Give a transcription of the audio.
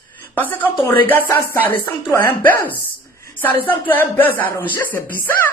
Parce que quand on regarde ça, ça ressemble trop à un buzz. Ça ressemble trop à un buzz arrangé, c'est bizarre.